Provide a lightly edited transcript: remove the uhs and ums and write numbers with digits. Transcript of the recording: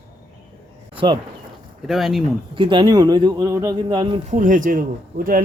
সব। এটাও অ্যানিমোন। কিন্তু অ্যানিমোন, ওই ওটা কিন্তু অ্যানিমোন ফুল হয়েছে এরকম, ওটা।